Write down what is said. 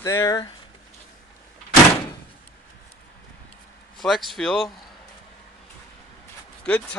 There. Flex fuel. Good.